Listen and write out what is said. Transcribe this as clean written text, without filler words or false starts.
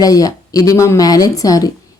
అయ్యా, ఇది మా మ్యారేజ్ శారీ.